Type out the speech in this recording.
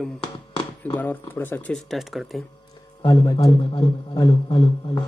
एक बार और थोड़ा सा अच्छे से टेस्ट करते हैं। Hello hello hello hello hello.